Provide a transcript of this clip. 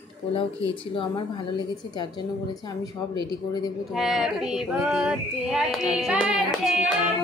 পোলাও খেয়েছিল, আমার ভালো লেগেছে, যার জন্য বলেছে আমি সব রেডি করে দেবো, তুমি আমাকে একটু করে দিও। তার জন্য আর কিছু।